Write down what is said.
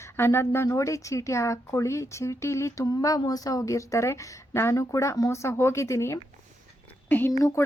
ಅನ್ನೋದನ್ನ ನೋಡಿ ಚೀಟಿ ಹಾಕ್ಕೊಳ್ಳಿ. ಚೀಟೀಲಿ ತುಂಬ ಮೋಸ ಹೋಗಿರ್ತಾರೆ. ನಾನು ಕೂಡ ಮೋಸ ಹೋಗಿದ್ದೀನಿ. ಇನ್ನೂ ಕೂಡ.